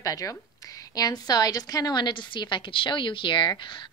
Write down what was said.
Bedroom. And so I just kind of wanted to see if I could show you here.